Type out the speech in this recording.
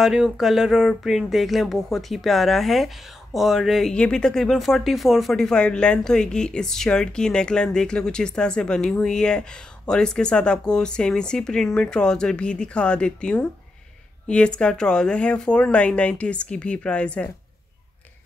रही हूँ। कलर और प्रिंट देख लें, बहुत ही प्यारा है। और ये भी तकरीबन 44-45 लेंथ होएगी इस शर्ट की। नेक लेंथ देख लें, कुछ इस तरह से बनी हुई है। और इसके साथ आपको सेम इसी प्रिंट में ट्राउज़र भी दिखा देती हूँ। ये इसका ट्राउज़र है, 4990 इसकी भी प्राइस है।